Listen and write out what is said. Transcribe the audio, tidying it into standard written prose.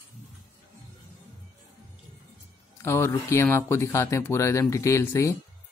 और रुकिए हम आपको दिखाते हैं पूरा एकदम डिटेल से।